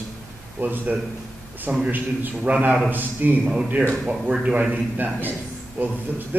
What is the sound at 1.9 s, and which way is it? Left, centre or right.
A man's voice, right.